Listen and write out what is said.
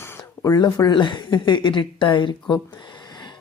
ഉള്ളു ഫുള്ള് ഇരുട്ടായിരിക്കും.